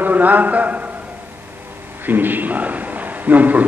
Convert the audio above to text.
Abbandonata, finisci male, non produce.